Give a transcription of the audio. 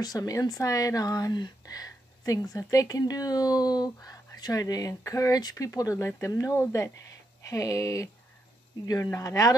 Some insight on things that they can do. I try to encourage people to let them know that, hey, you're not out.